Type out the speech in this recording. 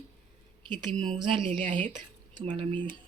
किती मऊ झालेले आहेत. तुम्हाला मी.